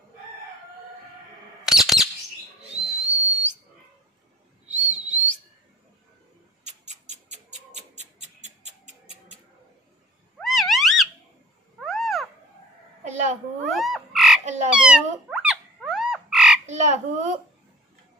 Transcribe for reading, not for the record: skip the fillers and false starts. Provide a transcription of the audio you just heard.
Allahu, Allahu, Allahu.